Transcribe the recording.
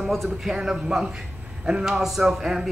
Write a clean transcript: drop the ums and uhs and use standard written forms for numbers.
Multiplicand of Monk, and an all-self.